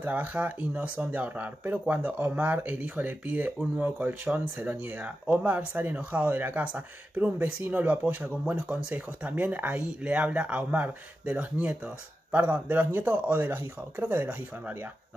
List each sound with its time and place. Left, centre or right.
0.0 s speech: right